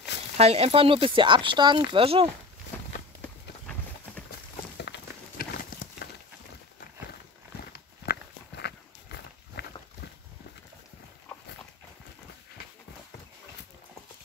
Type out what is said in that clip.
Halten einfach nur e bissje Abstand, weescht du?